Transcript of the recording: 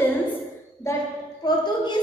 The Portuguese.